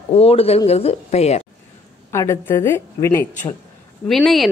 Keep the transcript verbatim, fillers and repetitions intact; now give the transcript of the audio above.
ஓடுதல்ங்கிறது பெயர். அடுத்தது வினைச்சொல். வினை.